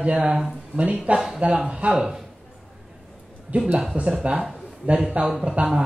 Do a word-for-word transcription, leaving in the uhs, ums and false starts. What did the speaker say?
Meningkat dalam hal jumlah peserta dari tahun pertama.